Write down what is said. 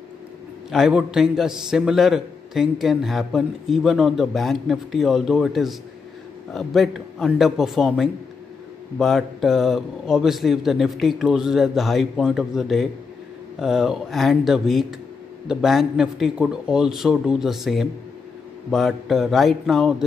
I would think a similar thing can happen even on the Banknifty, although it is a bit underperforming. But obviously, if the Nifty closes at the high point of the day and the week, the Bank Nifty could also do the same. But right now,